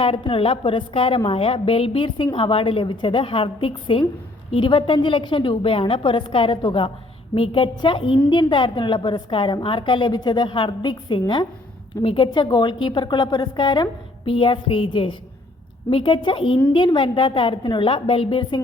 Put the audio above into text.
താരത്തിനുള്ള പുരസ്കാരമായ Balbir Singh award ലഭിച്ചത് ഹർദിക് സിംഗ്. 25 ലക്ഷം രൂപയാണ് പുരസ്കാര തുക. മികച്ച ഇന്ത്യൻ താരത്തിനുള്ള പുരസ്കാരം ആർക്കാ ലഭിച്ചത്? ഹർദിക് സിംഗ്. മികച്ച ഗോൾ കീപ്പർക്കുള്ള പുരസ്കാരം PR Sreejesh. മികച്ച ഇന്ത്യൻ വനിതാ താരത്തിനുള്ള ബൽബീർ സിംഗ്.